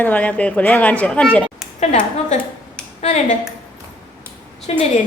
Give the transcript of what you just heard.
എന്ന് പറഞ്ഞാൽ കേൾക്കൂല. ഞാൻ കാണിച്ചു തരാം, കാണിച്ചു തരാം. കണ്ടോ, നോക്ക്, അങ്ങനെയുണ്ട്. ശുണ്ടരി.